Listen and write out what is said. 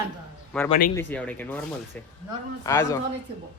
મારા બાને ઇંગ્લિશ આવડે કે નોર્મલ છે. આ જો.